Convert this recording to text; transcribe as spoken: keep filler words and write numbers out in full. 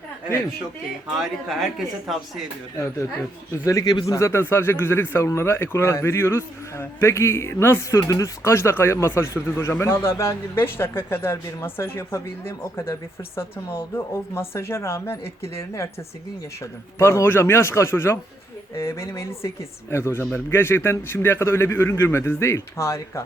Evet, çok iyi. Harika. Herkese tavsiye ediyorum. Evet evet evet. Özellikle biz bunu zaten sadece güzellik salonlara ek olarak Evet. veriyoruz. Evet. Peki nasıl sürdünüz? Kaç dakika masaj sürdünüz hocam benim? Valla ben beş dakika kadar bir masaj yapabildim. O kadar bir fırsatım oldu. O masaja rağmen etkilerini ertesi gün yaşadım. Pardon hocam, yaş kaç hocam? Ee, benim elli sekiz. Evet hocam benim. Gerçekten şimdiye kadar öyle bir ürün görmediniz değil. Harika.